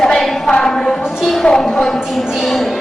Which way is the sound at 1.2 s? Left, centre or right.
Centre.